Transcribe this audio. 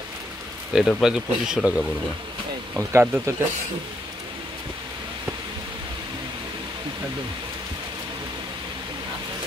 তো এটার প্রাইস 2500 টাকা পড়বে। ওকে, কাট দে তো এটা।